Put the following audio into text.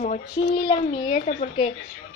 Mochila, mi esta, porque.